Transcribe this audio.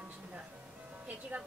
心だ。敵が。